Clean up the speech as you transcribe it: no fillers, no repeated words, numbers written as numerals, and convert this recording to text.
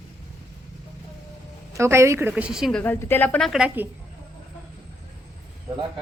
हो काय, इकडं कशी शिंग घालतो, त्याला पण आकडा की. त्याला.